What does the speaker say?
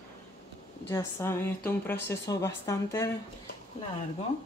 Ya saben, esto es un proceso bastante largo.